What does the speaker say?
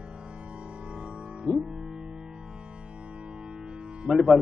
మళ్ళీ పాడు.